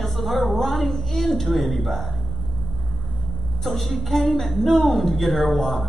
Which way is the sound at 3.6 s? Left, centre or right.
Centre.